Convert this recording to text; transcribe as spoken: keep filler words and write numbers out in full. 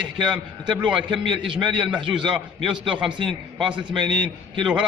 بإحكام لتبلغ الكمية الإجمالية المحجوزة مئة وستة وخمسين فاصلة ثمانين كيلوغرام.